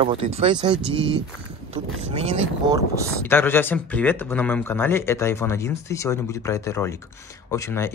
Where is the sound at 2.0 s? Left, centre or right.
Centre.